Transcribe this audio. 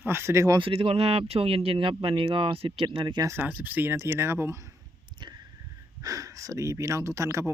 สวัสดีครับผมสวัสดีทุกคนครับ ช่วงเย็นๆครับ วันนี้ก็ 17:34 นาทีแล้วครับผม สวัสดีพี่น้องทุกท่านครับผม